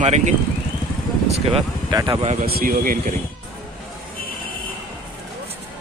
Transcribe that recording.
मारेंगे, उसके बाद tata bye bye see you again करेंगे।